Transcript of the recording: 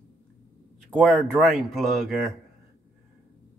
Square drain plug there.